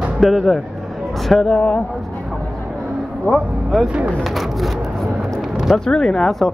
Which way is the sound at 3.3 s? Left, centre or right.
Centre.